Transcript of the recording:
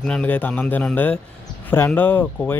అయితే అన్నం తినండి. Friend Kuwait.